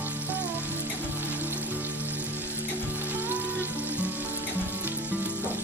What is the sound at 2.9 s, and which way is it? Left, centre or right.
Music, right.